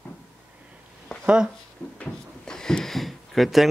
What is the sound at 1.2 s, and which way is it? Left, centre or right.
Speech, centre.